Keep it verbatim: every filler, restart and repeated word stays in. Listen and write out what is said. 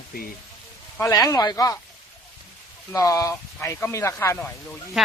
ปี พอแหลงหน่อยก็ หน่อไผ่ก็มีราคาหน่อยโลยี่